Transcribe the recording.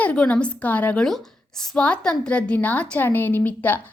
ಎಲ್ಲರಿಗೂ ನಮಸ್ಕಾರಗಳು. ಸ್ವಾತಂತ್ರ್ಯ ದಿನಾಚರಣೆಯ ನಿಮಿತ್ತ.